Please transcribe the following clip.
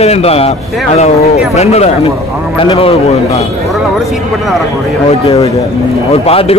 அந்த ஃப்ரெண்டோட கண்டிப்பாக போகுதுன்றாங்க. ஒரு சீன் மட்டும் தான் வராங்க. Okay okay. ஒரு பாட்டுக்கு.